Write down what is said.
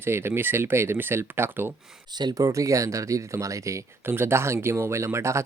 आहे. तर मी सेल्फ आहे, तर मी सेल्फ टाकतो. सेल्फवर क्लिक केल्यानंतर तिथे तुम्हाला इथे तुमचा 10 अंकी मोबाईल नंबर टाकायचा.